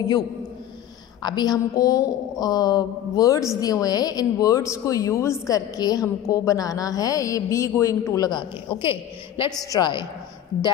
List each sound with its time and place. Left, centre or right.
1.2 s a woman's voice: centre